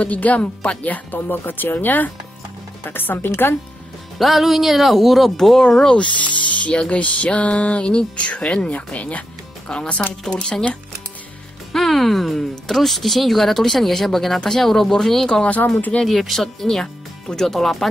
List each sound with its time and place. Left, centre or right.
0.0 s speech: left
1.2 s speech: left
4.2 s speech: centre
5.6 s speech: centre
6.3 s speech: left; by 10.6 s centre
11.7 s speech: centre
16.8 s music: centre
17.5 s speech: centre